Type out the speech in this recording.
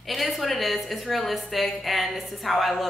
It is what it is. It's realistic, and this is how I look.